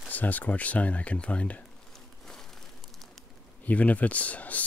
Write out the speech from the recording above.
Sasquatch sign I can find. Even if it's